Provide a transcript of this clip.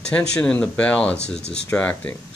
Tension in the balance is distracting.